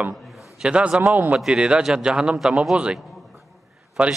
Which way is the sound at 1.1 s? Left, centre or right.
Right.